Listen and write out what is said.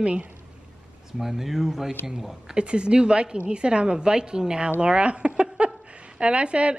Me. It's my new Viking look. It's his new Viking. He said, I'm a Viking now, Laura. And I said,